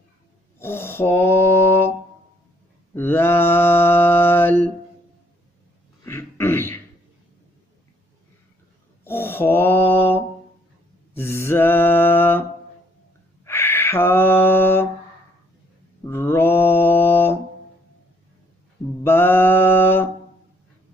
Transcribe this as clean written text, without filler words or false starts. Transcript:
Kha, Zal, Kha, Za, Ha, Ra, Ba.